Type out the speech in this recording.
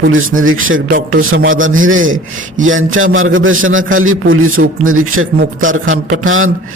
Police निरीक्षक doctor समाधान हिरे यांच्या मार्गदर्शनाखाली पोलीस उपनिरीक्षक मुख्तार खान पठाण.